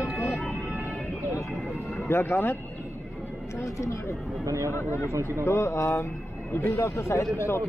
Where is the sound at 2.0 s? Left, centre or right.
Left.